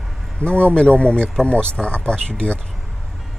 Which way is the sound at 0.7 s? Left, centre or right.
Left.